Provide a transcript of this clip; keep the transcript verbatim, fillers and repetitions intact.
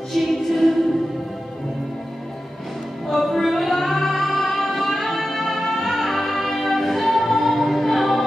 Cheek to a through.